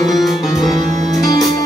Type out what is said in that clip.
(no speech)